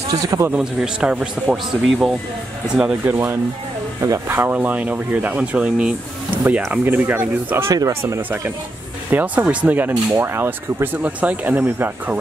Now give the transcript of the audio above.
Just a couple other ones over here. Star vs. the Forces of Evil is another good one. I've got Powerline over here. That one's really neat. But yeah, I'm gonna be grabbing these. I'll show you the rest of them in a second. They also recently got in more Alice Coopers, it looks like, and then we've got